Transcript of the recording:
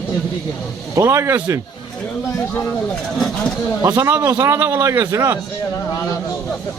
Kolay gelsin. Hasan abi sana da kolay gelsin ha.